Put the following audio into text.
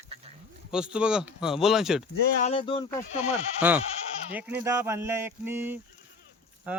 वस्तू बघा. हां, बोला ना शेठ. जे आले दोन कस्टमर, एकनी 10 बांधल्या, एकनी.